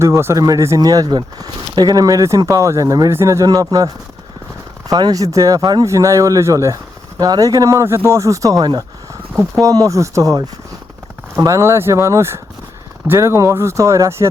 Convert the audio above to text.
2 বছরের মেডিসিন নিয়ে আসবেন। এখানে মেডিসিন পাওয়া যায় না, মেডিসিনের জন্য আপনার ফার্মেসি নাই বললে চলে। আর এইখানে মানুষ এত অসুস্থ হয় না, খুব কম অসুস্থ হয়। বাংলাদেশে মানুষ যেরকম অসুস্থ হয়, রাশিয়া।